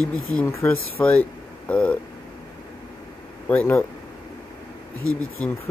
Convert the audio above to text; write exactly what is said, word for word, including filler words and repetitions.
Hibiki and Chris fight, uh, wait, no. Hibiki and Chris.